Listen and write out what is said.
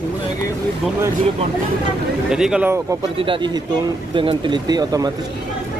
Jadi kalau koper tidak dihitung dengan teliti, otomatis.